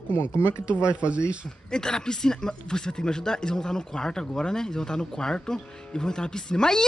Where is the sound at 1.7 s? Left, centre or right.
Left.